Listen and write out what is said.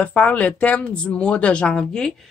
Faire le thème du mois de janvier.